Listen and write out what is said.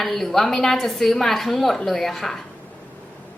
หรือว่าไม่น่าจะซื้อมาทั้งหมดเลยอะค่ะ